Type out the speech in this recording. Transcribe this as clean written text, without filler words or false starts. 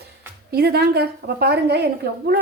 இதுதாங்க. அப்போ பாருங்கள், எனக்கு எவ்வளோ